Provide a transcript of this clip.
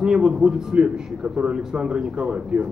Вот будет следующий, который Александра Николая первый.